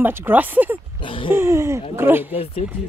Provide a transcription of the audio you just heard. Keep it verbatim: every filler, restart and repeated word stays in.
Much grass. Grass.